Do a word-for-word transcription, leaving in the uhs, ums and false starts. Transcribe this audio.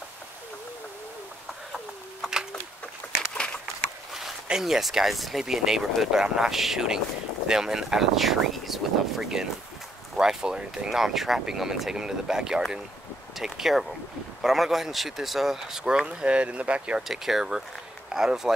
And yes, guys, this may be a neighborhood, but I'm not shooting them in, out of the trees with a freaking rifle or anything. No, I'm trapping them and taking them to the backyard and take care of them. But I'm gonna go ahead and shoot this, uh, squirrel in the head in the backyard, take care of her out of like.